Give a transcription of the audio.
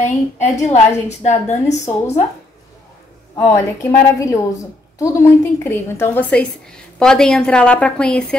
É de lá, gente, da Dani Souza. Olha, que maravilhoso. Tudo muito incrível. Então, vocês podem entrar lá para conhecer.